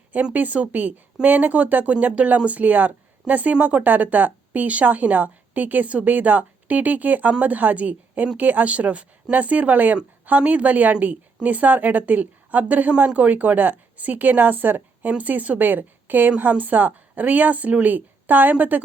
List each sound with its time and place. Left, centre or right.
0.3 s speech: right